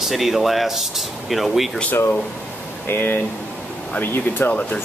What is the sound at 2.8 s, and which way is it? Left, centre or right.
Speech, left.